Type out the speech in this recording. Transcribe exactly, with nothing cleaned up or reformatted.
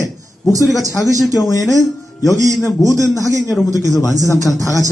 목소리가 작으실 경우에는 여기 있는 모든 하객 여러분들께서 만세삼창 다 같이.